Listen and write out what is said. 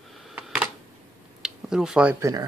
Little 5-pinner.